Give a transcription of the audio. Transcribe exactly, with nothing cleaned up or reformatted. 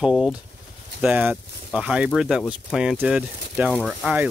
Told that a hybrid that was planted down where I